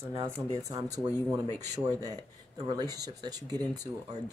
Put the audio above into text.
So now it's going to be a time to where you want to make sure that the relationships that you get into are